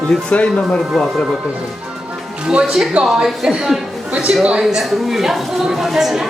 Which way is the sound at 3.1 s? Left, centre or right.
Centre.